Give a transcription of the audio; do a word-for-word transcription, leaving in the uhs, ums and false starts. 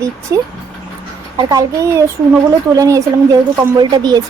দিচ্ছি। আর কালকেই শুকনোগুলো তুলে নিয়েছিলাম, যেহেতু কম্বলটা দিয়েছি।